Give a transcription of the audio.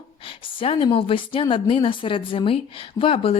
Ся, немов весняна днина серед зими, вабили.